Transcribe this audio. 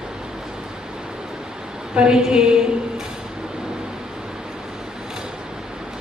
ફરીથી.